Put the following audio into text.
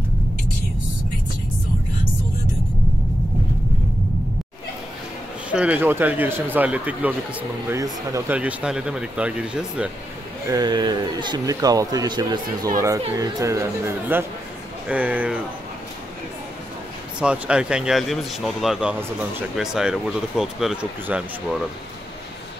200 metre sonra sola dönün. Şöylece otel girişimizi hallettik. Lobi kısmındayız. Hani otel girişini halledemedik, daha gireceğiz de. Şimdi kahvaltıya geçebilirsiniz olarak nitelendirdiler. Saat erken geldiğimiz için odalar daha hazırlanacak vesaire. Burada da koltukları çok güzelmiş bu arada.